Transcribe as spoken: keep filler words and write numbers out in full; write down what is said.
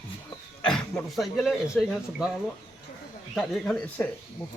Motor সাইকেলে এসে এখানে সব দাঁড়ালো, দাঁড়িয়ে এখানে এসে।